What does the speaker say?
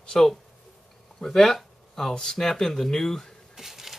So with that, I'll snap in the new